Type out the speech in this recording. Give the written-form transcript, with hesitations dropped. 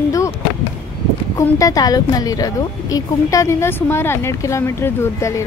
ಇದು ಕುಮಟಾ ತಾಲೂಕಿನಲ್ಲಿರೋದು. ಈ ಕುಮಟಾದಿಂದ ಸುಮಾರು 12 ಕಿಲೋಮೀಟರ್ ದೂರದಲ್ಲಿ.